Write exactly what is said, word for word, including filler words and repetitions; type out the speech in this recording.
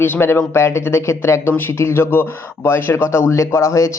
Serviceman এবং প্যারাটিচারদের ক্ষেত্রে একদম শিথিলযোগ্য বয়সের কথা উল্লেখ করা হয়েছে।